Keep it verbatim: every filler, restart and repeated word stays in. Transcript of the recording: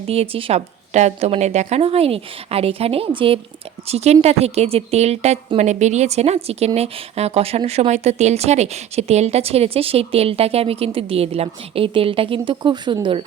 দিয়েছি, সবটা তো মানে দেখানো হয়নি। আর এখানে যে চিকেনটা থেকে যে তেলটা মানে বেরিয়েছে না, চিকেনে কষানোর সময় তো তেল ছাড়ে, সে তেলটা ছেড়েছে, সেই তেলটাকে আমি কিন্তু দিয়ে দিলাম। এই তেলটা কিন্তু খুব সুন্দর।